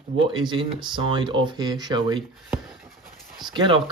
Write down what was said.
What is inside of here, shall we? Let's get our